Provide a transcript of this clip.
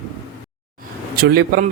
Chullipram.